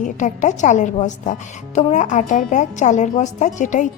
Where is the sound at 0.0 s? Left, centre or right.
Left.